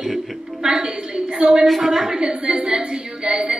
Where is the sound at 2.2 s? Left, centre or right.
Right.